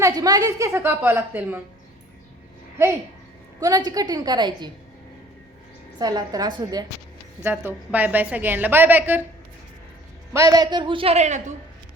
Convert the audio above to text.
कोणाची? माझेच केस कापावं लागतील मग. हे कोणाची कठीण करायची? चला तर असू द्या, जातो. बाय बाय सगळ्यांना. बाय बाय कर, बाय बाय कर. हुशार आहे ना तू?